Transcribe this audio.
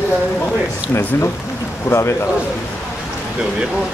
Es nezinu, kurā vietā tas ir. Tev vieglāk?